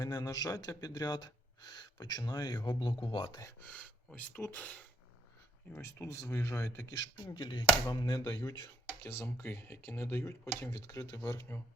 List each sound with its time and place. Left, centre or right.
0.0 s speech: left
3.0 s speech: left
3.6 s speech: centre
5.7 s speech: left
7.3 s speech: left
9.0 s speech: left